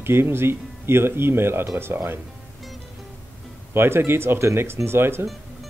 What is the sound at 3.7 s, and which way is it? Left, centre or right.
Speech, right.